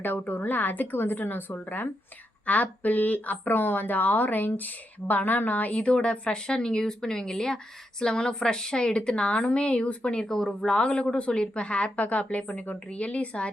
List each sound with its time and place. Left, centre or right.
0.0 s a woman's voice: left